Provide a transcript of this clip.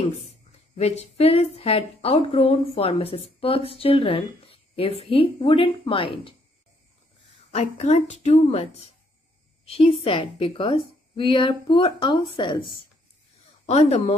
Things which Phyllis had outgrown for Mrs. Perks' children, if he wouldn't mind. "I can't do much," she said, "because we are poor ourselves." On the